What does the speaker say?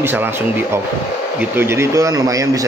Bisa langsung di off gitu. Jadi itu kan lumayan bisa.